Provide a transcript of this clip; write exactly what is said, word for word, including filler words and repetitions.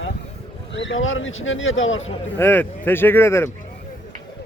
O davarın içine niye davar sokturuyorsun? Evet, teşekkür ederim.